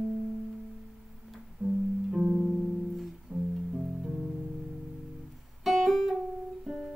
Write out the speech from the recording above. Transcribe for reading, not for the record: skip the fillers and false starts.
(no speech)